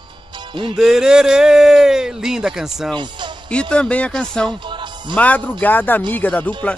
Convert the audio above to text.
Um dererê, linda canção. E também a canção Madrugada Amiga, da dupla.